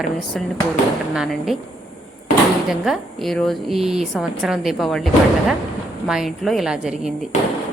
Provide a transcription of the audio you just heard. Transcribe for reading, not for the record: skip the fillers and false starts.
పరమేశ్వరుని కోరుకుంటున్నానండి. ఈ విధంగా ఈరోజు ఈ సంవత్సరం దీపావళి పండుగ మా ఇంట్లో ఇలా జరిగింది.